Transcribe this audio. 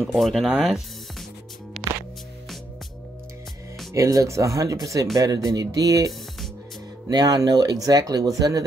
Organized. It looks 100% better than it did. Now I know exactly what's under.